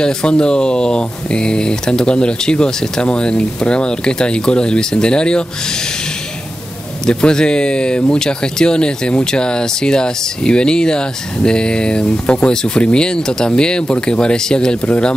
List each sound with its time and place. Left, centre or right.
0.0 s speech: centre
7.1 s speech: centre